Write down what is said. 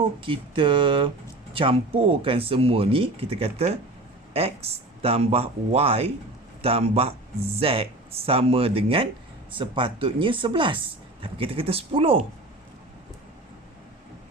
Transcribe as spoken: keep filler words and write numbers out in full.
Kita campurkan semua ni, kita kata X tambah Y tambah Z sama dengan sepatutnya sebelas. Tapi kita kata sepuluh.